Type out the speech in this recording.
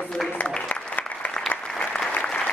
Dello Stato.